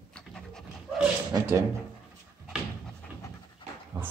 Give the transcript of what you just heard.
Right there.